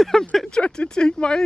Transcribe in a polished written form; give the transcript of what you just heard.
That man tried to take my